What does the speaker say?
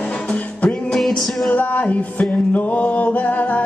Bring me to life in all that I.